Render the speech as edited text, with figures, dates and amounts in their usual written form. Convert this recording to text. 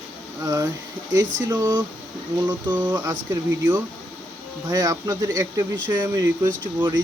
এই ছিল মূলত আজকের ভিডিও। ভাই, আপনাদের একটা বিষয়ে আমি রিকোয়েস্ট করি।